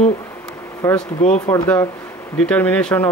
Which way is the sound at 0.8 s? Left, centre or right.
Centre.